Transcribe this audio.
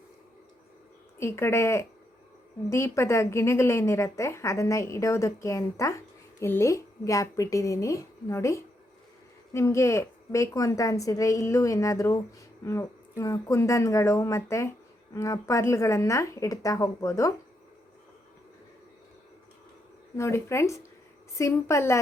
ಈ ಕಡೆ ದೀಪದ ಗಿಣಿಗಳೇನಿರತ್ತೆ ಅದನ್ನು ಇಡೋದಕ್ಕೆ ಅಂತ ಇಲ್ಲಿ ಗ್ಯಾಪ್ ಬಿಟ್ಟಿದ್ದೀನಿ ನೋಡಿ. ನಿಮಗೆ ಬೇಕು ಅಂತ ಅನಿಸಿದರೆ ಇಲ್ಲೂ ಏನಾದರೂ ಕುಂದನ್ಗಳು ಮತ್ತು ಪರ್ಲ್ಗಳನ್ನು ಇಡ್ತಾ ಹೋಗ್ಬೋದು. ನೋಡಿ ಫ್ರೆಂಡ್ಸ್, ಸಿಂಪಲ್ಲಾಗಿ.